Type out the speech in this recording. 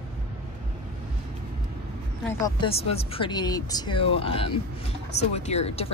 And I thought this was pretty neat too. So with your different